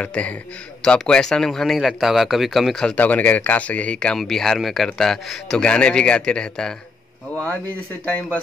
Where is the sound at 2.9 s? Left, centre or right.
Left.